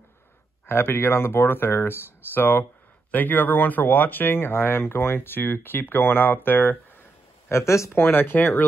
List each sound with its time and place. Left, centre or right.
0.7 s speech: left
7.4 s speech: left
8.0 s speech: left